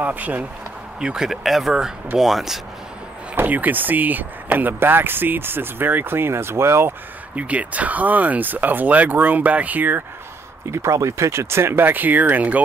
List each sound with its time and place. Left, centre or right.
0.0 s speech: right
1.0 s speech: centre
3.3 s speech: right
7.3 s speech: right
10.7 s speech: right